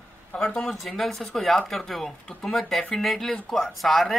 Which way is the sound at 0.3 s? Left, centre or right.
Centre.